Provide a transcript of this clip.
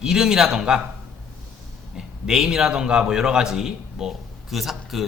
이름이라던가, 네, name이라던가 뭐 여러 가지 뭐 그